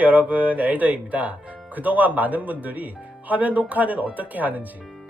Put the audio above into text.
여러분, 엘더입니다. 그동안 많은 분들이 화면 녹화는 어떻게 하는지,